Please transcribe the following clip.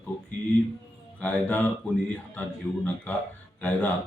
की कायदा कोणी हातात घेऊ नका. कायदा.